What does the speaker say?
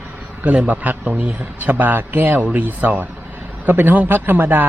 ก็เลยมาพักตรงนี้ฮะชบาแก้วรีสอร์ทก็เป็นห้องพักธรรมดา